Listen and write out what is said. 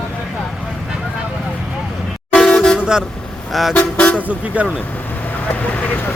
পরিচ্ছন্নতার করতেছো কি কারণে?